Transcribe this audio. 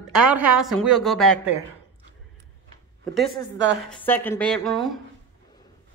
Outhouse, and we'll go back there. But this is the second bedroom.